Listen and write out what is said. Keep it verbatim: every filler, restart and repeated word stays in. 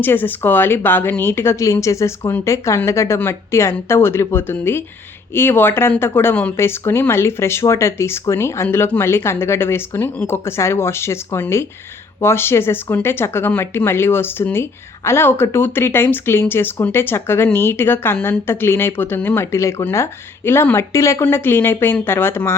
చేసేసుకోవాలి. బాగా నీట్గా క్లీన్ చేసేసుకుంటే కందగడ్డ మట్టి అంతా వదిలిపోతుంది. ఈ వాటర్ అంతా కూడా వంపేసుకుని మళ్ళీ ఫ్రెష్ వాటర్ తీసుకొని అందులోకి మళ్ళీ కందగడ్డ వేసుకుని ఇంకొకసారి వాష్ చేసుకోండి. వాష్ చేసేసుకుంటే చక్కగా మట్టి మళ్ళీ వస్తుంది. అలా ఒక two three times clean చేసుకుంటే చక్కగా నీట్గా కందంతా క్లీన్ అయిపోతుంది మట్టి లేకుండా. ఇలా మట్టి లేకుండా క్లీన్ అయిపోయిన తర్వాత.